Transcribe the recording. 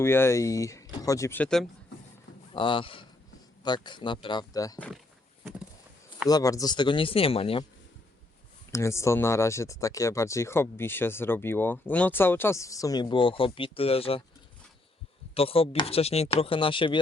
I chodzi przy tym, a tak naprawdę za bardzo z tego nic nie ma, nie? Więc to na razie to takie bardziej hobby się zrobiło. No cały czas w sumie było hobby, tyle że to hobby wcześniej trochę na siebie.